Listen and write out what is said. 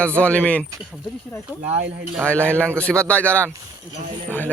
জালিমিন। লা ইলাহা ইল্লা আনতা। সিফাত ভাই দাঁড়ান।